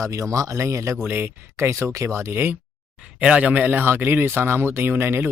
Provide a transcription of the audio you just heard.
ပြီးတော့မှအလန်ရဲ့လက်ကိုလည်းကိုက်ဆုပ်ခဲ့ပါသေးတယ်။အဲဒါကြောင့်ပဲအလန်ဟာကလေးတွေစာနာမှုသင်ယူနိုင်တယ်လို့